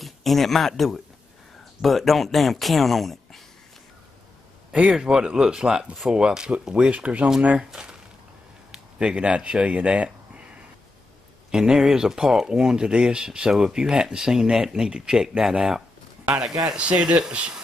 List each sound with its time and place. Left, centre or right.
0.0 s speech: centre
4.9 s speech: centre
6.9 s speech: right
8.7 s speech: right
11.5 s speech: centre
17.3 s speech: right